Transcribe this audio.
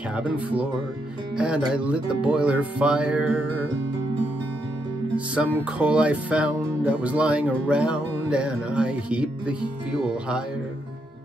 Cabin floor, and I lit the boiler fire. Some coal I found that was lying around, and I heaped the fuel higher.